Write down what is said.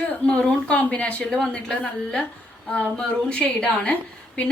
Maroon കോമ്പിനേഷനിൽ വന്നിട്ടുള്ള നല്ല മെറൂൺ ഷെയ്ഡാണ്. പിന്നെ.